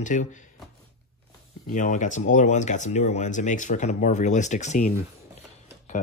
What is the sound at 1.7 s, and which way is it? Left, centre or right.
Speech, left.